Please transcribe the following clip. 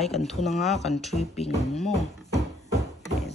Kan thun anga kan ṭhui ping ang maw.